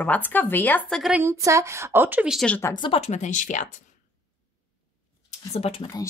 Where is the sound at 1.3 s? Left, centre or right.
Right.